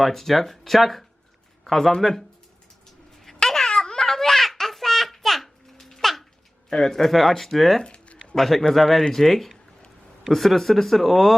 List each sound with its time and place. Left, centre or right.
0.0 s speech: centre
3.4 s baby laughter: centre
6.7 s speech: centre
7.8 s a sound: left
8.4 s speech: centre